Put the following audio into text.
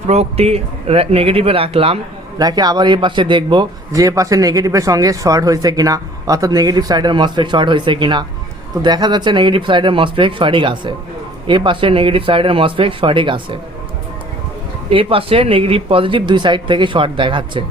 প্রোবটি নেগেটিভে রাখলাম, রাখে আবার এই পাশে দেখব যে এ পাশে নেগেটিভের সঙ্গে শর্ট হয়েছে কিনা, অর্থাৎ নেগেটিভ সাইডের মসফেট শর্ট হয়েছে কিনা। তো দেখা যাচ্ছে নেগেটিভ সাইডের মসফেট সঠিক আছে, এ পাশে নেগেটিভ সাইডের মসফেট সঠিক আছে, এই পাশে নেগেটিভ পজিটিভ দুই সাইড থেকে শর্ট দেখাচ্ছে।